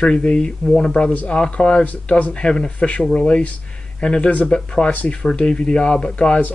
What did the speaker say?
Through the Warner Brothers archives. It doesn't have an official release, and it is a bit pricey for a DVDR, but guys,